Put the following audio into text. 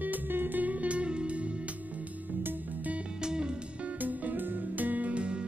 (no speech)